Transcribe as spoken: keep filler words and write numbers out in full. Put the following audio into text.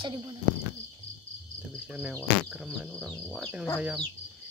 Teu bisa newak keur main urang buat yang hayam.